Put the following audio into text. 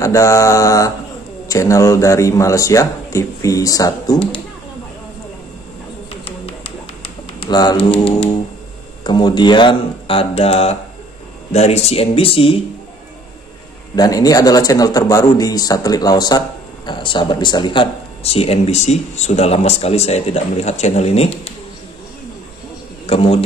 Ada channel dari Malaysia TV1. Lalu kemudian ada dari CNBC, dan ini adalah channel terbaru di satelit Laosat. Nah, sahabat bisa lihat CNBC, sudah lama sekali saya tidak melihat channel ini. Kemudian